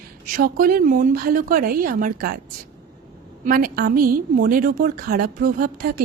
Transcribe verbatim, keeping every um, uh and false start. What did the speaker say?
সকলের মন ভালো করাই আমার কাজ। মানে আমি মনের ওপর খারাপ প্রভাব থাকলে।